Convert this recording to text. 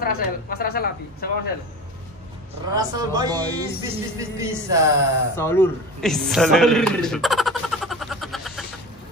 Rasel, Mas Rasel api. Siapa Mas Rasel? Russell Boys bis bis bis bisa. Solur. Solur.